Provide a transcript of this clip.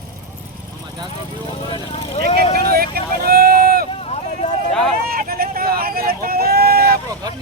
આમાં ચા તો પીવો પડે ને. એક એક કરો, એક એક કરો. આગળ લેતા આવો, આગળ લેતા આવો. આપણો ઘરનો.